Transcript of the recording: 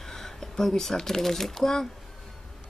E poi queste altre cose qua.